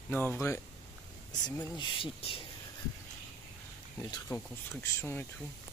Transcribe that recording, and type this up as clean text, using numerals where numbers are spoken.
Non, en vrai, c'est magnifique. Des trucs en construction et tout.